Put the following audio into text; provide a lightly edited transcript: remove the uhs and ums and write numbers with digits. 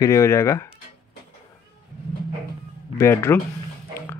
फिर ये हो जाएगा बेडरूम।